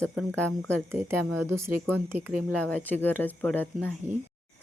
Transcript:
पण काम करते, त्यामुळे दुसरी कोणती क्रीम लावायची गरज पडत नाही.